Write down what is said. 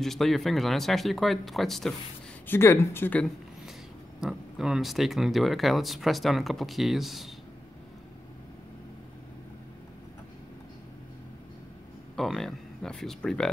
Just lay your fingers on it. It's actually quite stiff. She's good. She's good. Don't want to mistakenly do it. Okay, let's press down a couple keys. Oh man, that feels pretty bad.